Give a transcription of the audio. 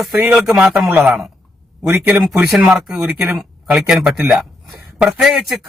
സ്ത്രീകൾക്ക് മാത്രമുള്ളതാണ്. ഒരിക്കലും പുരുഷന്മാർക്ക് ഒരിക്കലും കളിക്കാൻ പറ്റില്ല. പ്രത്യേകിച്ച്.